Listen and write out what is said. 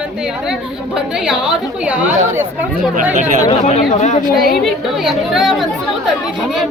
ಅಂತ ಹೇಳಿದ್ರೆ ಬಂದ್ರೆ ಯಾವ್ದಕ್ಕೂ ಯಾರು ರೆಸ್ಪಾನ್ಸ್ ಕೊಡ್ತಾ ಇಲ್ಲ. ದಯವಿಟ್ಟು ಎಲ್ಲ ಮನ್ಸಿಗೂ ತಂದಿದ್ದೀನಿ.